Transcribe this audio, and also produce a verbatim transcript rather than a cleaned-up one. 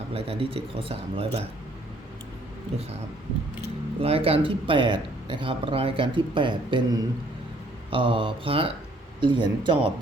รายการที่เจ็ดขอสามร้อยบาท นี่ครับ รายการที่แปดนะครับ รายการที่แปดเป็น เอ่อพระเหรียญจอบ